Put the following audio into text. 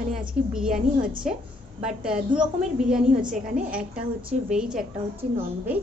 এখানে আজকে বিরিয়ানি হচ্ছে, বাট দু রকমের বিরিয়ানি হচ্ছে এখানে, একটা হচ্ছে ভেজ, একটা হচ্ছে নন ভেজ।